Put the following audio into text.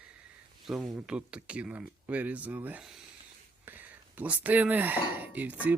Тому тут такі нам вирізали пластини, і в ці.